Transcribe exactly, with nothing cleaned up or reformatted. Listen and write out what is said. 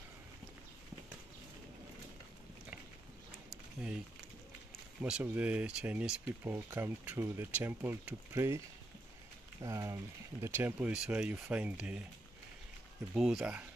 Hey, most of the Chinese people come to the temple to pray. Um, the temple is where you find the, the Buddha.